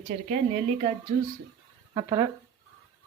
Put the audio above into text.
வச்சுருக்கேன். நெல்லிக்காய் ஜூஸ், அப்புறம்.